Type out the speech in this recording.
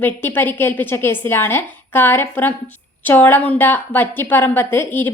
വെട്ടിപ്പരിക്കേൽപ്പിച്ച കേസിലാണ് കാരപ്പുറം ചോളമുണ്ട വറ്റിപ്പറമ്പത്ത്